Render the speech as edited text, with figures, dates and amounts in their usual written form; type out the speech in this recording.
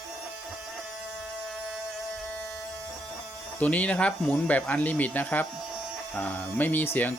ตัวนี้นะครับหมุนแบบ unlimit นะครับ ไม่มีเสียง